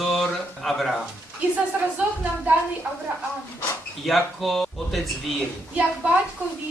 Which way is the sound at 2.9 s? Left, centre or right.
Centre.